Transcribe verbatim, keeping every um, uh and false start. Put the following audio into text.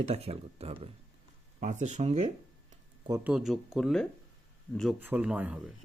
এটা খেয়াল করতে হবে, পাঁচের সঙ্গে কত যোগ করলে যোগফল নয় হবে।